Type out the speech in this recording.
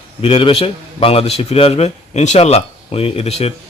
বীরের বেশে বাংলাদেশে ফিরে আসবে ইনশাআল্লাহ। উনি এদেশের।